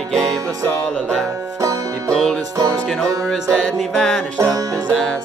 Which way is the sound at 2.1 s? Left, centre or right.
Centre.